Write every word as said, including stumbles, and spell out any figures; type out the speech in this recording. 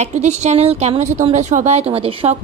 Back to this channel. কেমন আছো তোমরা সবাই? তোমাদের সব।